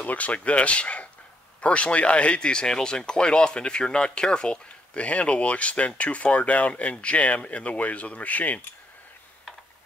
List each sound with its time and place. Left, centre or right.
0.0 s speech: left